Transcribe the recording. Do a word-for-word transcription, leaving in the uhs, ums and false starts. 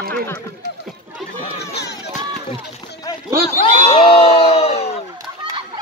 What?